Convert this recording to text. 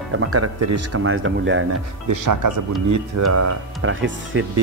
É uma característica mais da mulher, né? Deixar a casa bonita para receber.